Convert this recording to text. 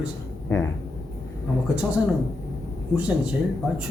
예. 아마 거창산은 우시장이 제일 많이.